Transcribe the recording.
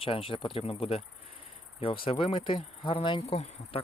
Звичайно, що потрібно буде його все вимити гарненько. Отак.